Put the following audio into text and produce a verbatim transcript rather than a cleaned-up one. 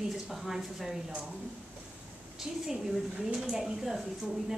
Leave us behind for very long? Do you think we would really let you go if we thought we'd never